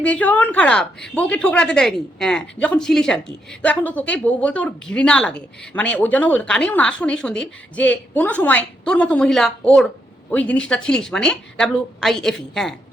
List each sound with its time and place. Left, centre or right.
0.0 s a woman's voice: centre